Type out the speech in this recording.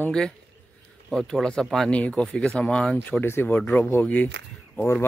होंगे और थोड़ा सा पानी, कॉफ़ी के सामान, छोटी सी वार्डरोब होगी और।